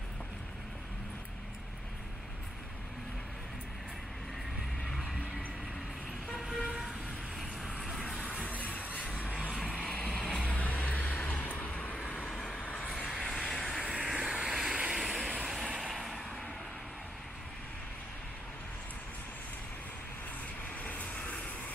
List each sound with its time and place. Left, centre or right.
8.0 s a sound: left
9.5 s vehicle: left
10.4 s vehicle: left
13.1 s vehicle: centre
13.8 s vehicle: centre
20.8 s vehicle: left